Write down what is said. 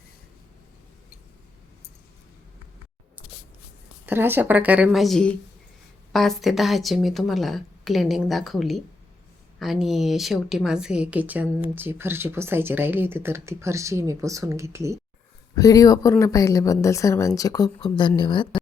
तर अशा प्रकारे माझी 5 ते 10ची मी तुम्हाला क्लिनिंग दाखवली. आणि शेवटी माझे किचनची फरशी पुसायची राहिली होती, तर ती फरशी मी पुसून घेतली. व्हिडिओ पूर्ण पाहिल्याबद्दल सर्वांचे खूप खूप धन्यवाद.